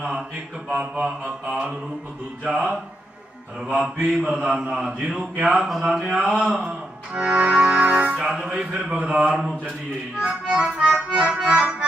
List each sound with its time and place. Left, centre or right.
0.0 s mantra: centre
0.7 s music: right
3.8 s mantra: centre
6.7 s music: centre
8.2 s mantra: centre
9.4 s mantra: centre
11.4 s accordion: centre